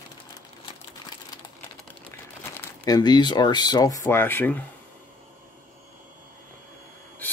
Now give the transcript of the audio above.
And these are self-flashing.